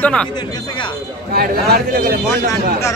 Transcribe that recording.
না।